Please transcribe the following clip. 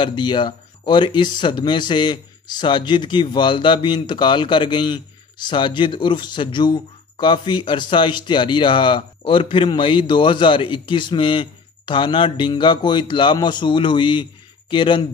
कर दिया और इस सदमे से साजिद की वालदा भी इंतकाल कर गईं। साजिद उर्फ सज्जू काफ़ी अरसा इश्तिहारी रहा और फिर मई 2021 में थाना डिंगा को इतला मौसूल हुई कि।